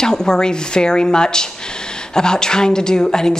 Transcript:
Don't worry very much about trying to do an